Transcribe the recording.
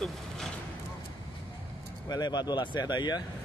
O elevador Lacerda aí, ó.